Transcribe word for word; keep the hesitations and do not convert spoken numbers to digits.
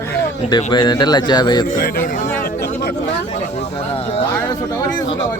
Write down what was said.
డెబ్బై ఐదు అంటే లక్ష యాభై చెప్తారు.